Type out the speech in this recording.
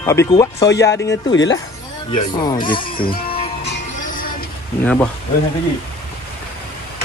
Habis kuat soya dengan tu je lah. Ya, ya. Oh, gitu. Ni abah.